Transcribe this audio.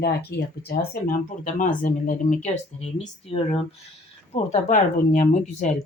Pilaki yapacağız. Hemen burada malzemelerimi göstereyim istiyorum. Burada barbunyamı güzel.